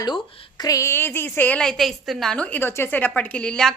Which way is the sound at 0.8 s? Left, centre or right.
Left.